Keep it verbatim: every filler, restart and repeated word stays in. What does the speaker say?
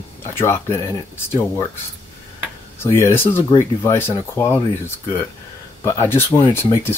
I dropped it and it still works. So yeah, this is a great device and the quality is good. But I just wanted to make this